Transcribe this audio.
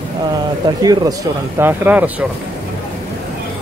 Tahir restaurant, Tahira restaurant.